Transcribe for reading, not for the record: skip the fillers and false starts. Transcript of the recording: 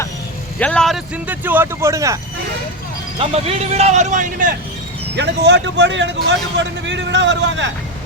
எல்லாரும் சிந்திச்சு ஓட்டு போடுங்க. நம்ம வீடு வீடா வருவான் இனிமே, எனக்கு ஓட்டு போடு எனக்கு ஓட்டு போடுன்னு வீடு வீடா வருவாங்க.